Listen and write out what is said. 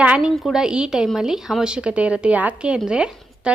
Tanning ಕೂಡ ಈ ಟೈಮಲ್ಲಿ ಅವಶ್ಯಕತೆ ಇರುತ್ತೆ. ಯಾಕೆ ಅಂದರೆ